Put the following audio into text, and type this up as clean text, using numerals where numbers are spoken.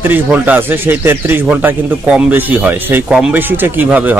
33 volt আছে, সেই 33 ভোল্টটা কিন্তু কম বেশি হয়। সেই কম বেশিটা কিভাবে হয়?